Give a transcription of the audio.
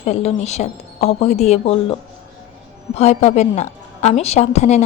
ফেলল নিশাত। অভয় দিয়ে বলল, ভয় পাবেন না, আমি সাবধানে।